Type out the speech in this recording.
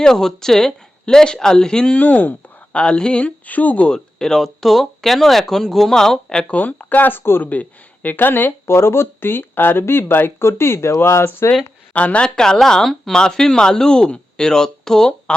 হচ্ছে লেশ আলহিন নুম আলহিন সুগোল, এর অর্থ কেন এখন ঘুমাও, এখন কাজ করবে। এখানে পরবর্তী আরবি বাক্যটি দেওয়া আছে আনা কালাম মাফি মালুম, এর অর্থ।